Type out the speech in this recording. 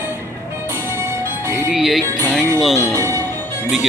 88 Tang Lung. Let me get